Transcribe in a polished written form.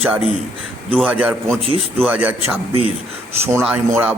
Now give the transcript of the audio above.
চারি 2025-2026 সোনায় মোড়া।